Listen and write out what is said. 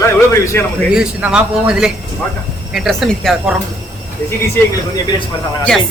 எவ்வளவு பெரிய விஷயம் நமக்கு. பெரிய விஷயம் தான். வா போவோம். இதுல என் ட்ரெஸ்ஸை மிதிக்காத குரங்கு. ரெசிடிசியே எங்களுக்கு வந்து எமிரேட்ஸ் மாதிரி தான். Yes.